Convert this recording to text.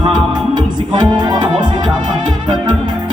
หามสิโกอโหสิกรรมเถิดนะ